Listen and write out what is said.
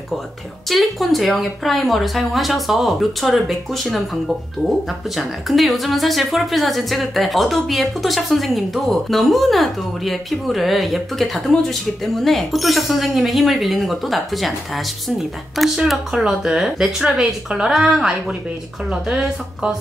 것 같아요. 실리콘 제형의 프라이머를 사용하셔서 요철을 메꾸시는 방법도 나쁘지 않아요. 근데 요즘은 사실 프로필 사진 찍을 때 어도비의 포토샵 선생님도 너무나도 우리의 피부를 예쁘게 다듬어 주시기 때문에 포토샵 선생님의 힘을 빌리는 것도 나쁘지 않다 싶습니다. 컨실러 컬러들, 내추럴 베이지 컬러랑 아이보리 베이지 컬러들 섞어서.